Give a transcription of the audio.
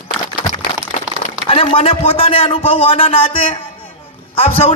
અને મને પોતાને અનુભવ હોવાના નાતે આપ સૌ.